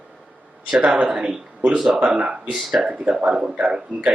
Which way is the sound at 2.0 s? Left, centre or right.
Right.